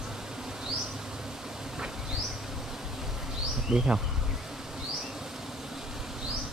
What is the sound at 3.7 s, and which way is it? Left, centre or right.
Bee, right.